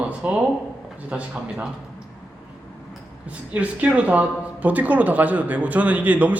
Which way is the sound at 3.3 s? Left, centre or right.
Centre.